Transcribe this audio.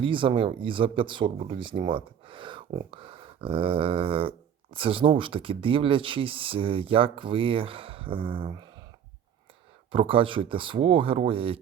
Релізами і за 500 будуть знімати. О. Це знову ж таки дивлячись, як ви прокачуєте свого героя.